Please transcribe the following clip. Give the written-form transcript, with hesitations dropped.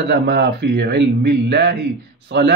মা ফি ইলমিল্লাহি।